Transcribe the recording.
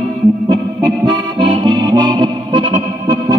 (no speech)